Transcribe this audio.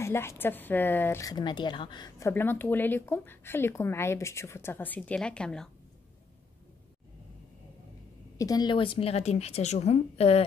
حتى في الخدمة ديالها. فبلا ما نطول عليكم خليكم معايا باش تشوفوا التفاصيل ديالها كاملة. إذا اللوازم اللي غادي نحتاجوهم.